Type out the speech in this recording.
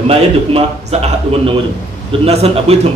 Ma yadda kuma za a haɗa wannan wajen, don na san akwai.